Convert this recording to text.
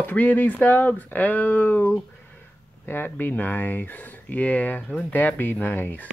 Three of these dogs? Oh, that'd be nice. Yeah, wouldn't that be nice?